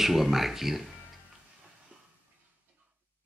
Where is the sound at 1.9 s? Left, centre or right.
Right.